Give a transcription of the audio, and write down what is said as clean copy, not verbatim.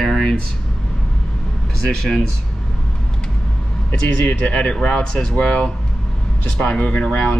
Bearings, positions. It's easy to edit routes as well, just by moving around.